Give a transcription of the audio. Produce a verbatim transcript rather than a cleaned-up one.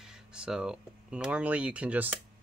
So normally you can just